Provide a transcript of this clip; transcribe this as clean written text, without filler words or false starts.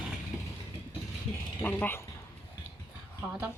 แบ่งไป ขอต้อง